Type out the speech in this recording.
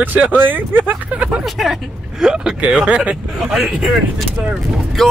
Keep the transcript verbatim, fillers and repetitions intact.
Chilling. Okay. Okay, we're I didn't hear anything terrible. Go.